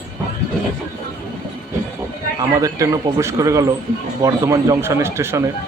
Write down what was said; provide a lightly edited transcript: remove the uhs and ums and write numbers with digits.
আমাদের ট্রেনও প্রবেশ করে গেল বর্ধমান জংশন স্টেশনে।